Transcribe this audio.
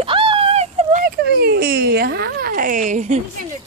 Oh, you like me. Hi.